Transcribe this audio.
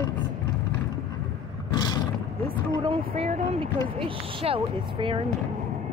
This school don't fear them because it show is fearing me.